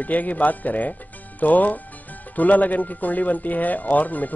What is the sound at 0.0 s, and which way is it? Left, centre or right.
Speech, left.